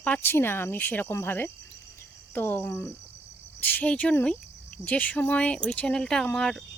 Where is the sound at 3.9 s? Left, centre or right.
Centre.